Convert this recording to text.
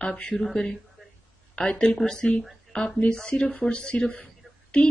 आप शुरू करें। आयतुल कुर्सी आपने सिर्फ और सिर्फ 3।